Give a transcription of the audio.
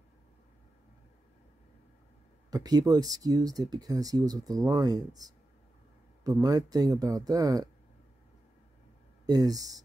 But people excused it because he was with the Lions. But my thing about that is,